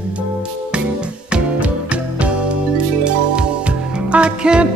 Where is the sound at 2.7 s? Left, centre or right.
Right.